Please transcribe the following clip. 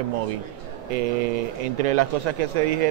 Móvil. Entre las cosas que se dijeron.